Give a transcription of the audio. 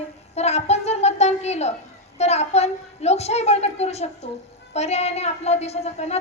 तर आपण जर मतदान केलं तर आपण लोकशाही बळकट करू शकतो. पर्यायाने आपला देशाचा कणा.